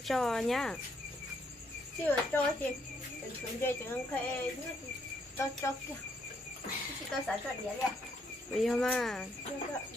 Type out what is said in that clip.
Cho nhá. Chưa cho thì chúng tôi chẳng khai tao cho kia. Tao sẽ cho đĩa liền. Bây giờ mà.